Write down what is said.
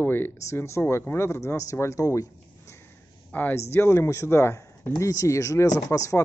Свинцовый аккумулятор 12-вольтовый. А сделали мы сюда литий железофосфат.